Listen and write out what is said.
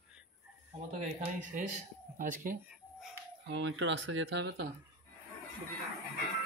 আমার তো এখানেই শেষ আজকে, আমার একটা রাস্তা যেতে হবে তো।